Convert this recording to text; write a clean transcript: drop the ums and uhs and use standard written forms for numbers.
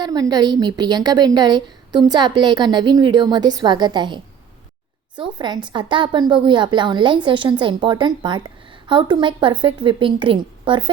मंडळी, मी प्रियंका बेंडाळे, तुमचं आपल्या एका नवीन व्हिडिओमध्ये स्वागत आहे. सो फ्रेंड्स, आता आपण बघूया आपल्या online सेशनचा important part, how to make perfect whipping cream. Perfect.